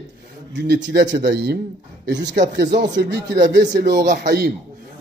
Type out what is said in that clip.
du Netilat Yadayim. Et jusqu'à présent, celui qu'il avait, c'est le Ora Haïm.